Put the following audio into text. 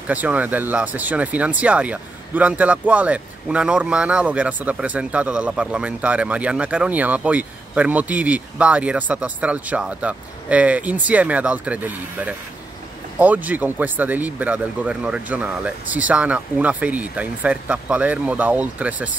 Occasione della sessione finanziaria, durante la quale una norma analoga era stata presentata dalla parlamentare Marianna Caronia, ma poi per motivi vari era stata stralciata insieme ad altre delibere. Oggi con questa delibera del governo regionale si sana una ferita inferta a Palermo da oltre 60